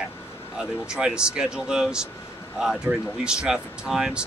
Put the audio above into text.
They will try to schedule those during the least traffic times.